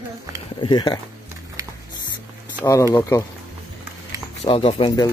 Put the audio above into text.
Yeah. It's all a local. It's all government building.